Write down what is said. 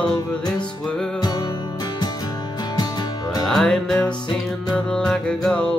Over this world, but I ain't never seen nothing like a gold.